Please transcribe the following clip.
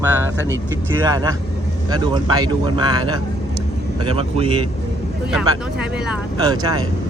มาสนิทชิดเชื้อนะ ก็ดูกันไปดูกันมานะ เราจะมาคุย ทุกอย่างมันต้องใช้เวลา เออใช่